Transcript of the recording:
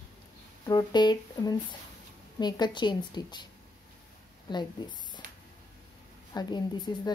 Rotate means make a chain stitch like this. Again this is the